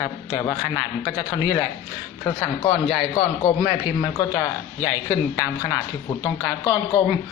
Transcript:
ครับแต่ว่าขนาดมันก็จะเท่านี้แหละ ถ้าสั่งก้อนใหญ่ก้อนกลมแม่พิมพ์มันก็จะใหญ่ขึ้นตามขนาดที่คุณต้องการก้อนกลม